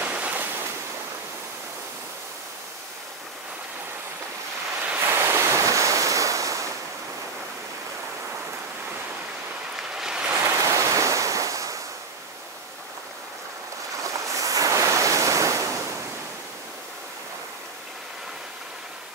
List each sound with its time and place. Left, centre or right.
0.0 s waves: right
5.0 s waves: right
9.8 s a sound: centre
10.3 s waves: right
14.0 s waves: right